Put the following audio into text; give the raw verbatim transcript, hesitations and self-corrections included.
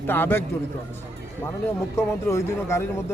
একটা আবেগ জড়িত আছে। মাননীয় মুখ্যমন্ত্রী ওই দিনও গাড়ির মধ্যে।